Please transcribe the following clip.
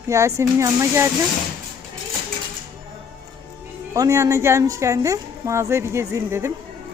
Yasemin yanına geldim. Onun yanına gelmişken de mağazayı bir gezeyim dedim.